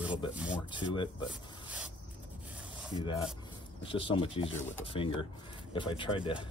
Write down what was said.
Little bit more to it, but see that? It's just so much easier with a finger. If I tried to